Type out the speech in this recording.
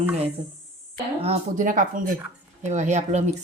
घ्यायचं. हां, पुदिना कापून घे. हे बघा, हे आपलं मिक्स.